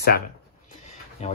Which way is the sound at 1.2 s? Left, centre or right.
Left.